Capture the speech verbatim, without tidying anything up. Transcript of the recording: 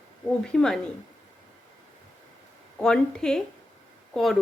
অভিমানী, কণ্ঠে কর।